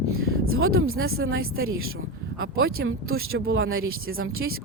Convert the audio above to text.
Згодом знесли найстарішу, а потім ту, що була на річці Замчиськ.